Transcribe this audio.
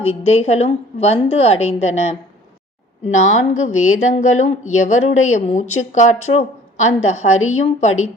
வித்தைகளும் வந்து அடைந்தன. நான்கு வேதங்களும் எவருடைய மூச்சுக்காற்றோ அந்த ஹரியும்.